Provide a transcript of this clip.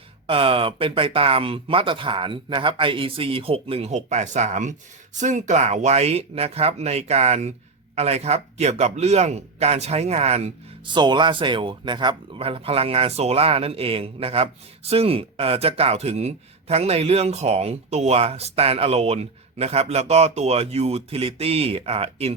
เป็นไปตามมาตรฐานนะครับ IEC 61683 ซึ่งกล่าวไว้นะครับในการอะไรครับเกี่ยวกับเรื่องการใช้งานโซลาร์เซลล์นะครับพลังงานโซลาร์นั่นเองนะครับ ซึ่งจะกล่าวถึงทั้งในเรื่องของตัว stand alone นะครับแล้วก็ตัว utility